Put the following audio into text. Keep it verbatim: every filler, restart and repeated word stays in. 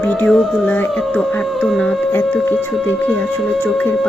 ভিডিওগুলা, এত আর্তনাদ, এত কিছু দেখে আসলে চোখের।